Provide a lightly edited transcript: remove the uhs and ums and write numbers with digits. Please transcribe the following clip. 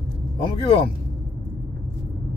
Vamos que vamos.